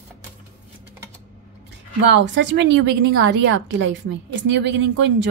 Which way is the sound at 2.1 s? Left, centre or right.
Right.